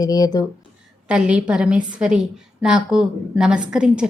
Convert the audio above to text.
తెలియదు. తల్లి పరమేశ్వరి, నాకు నమస్కరించ.